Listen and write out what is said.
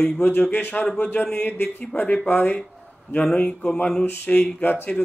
দৈবযোগে সর্বজনে দেখিবারে পায়, জনৈক মানুষ সেই গাছের।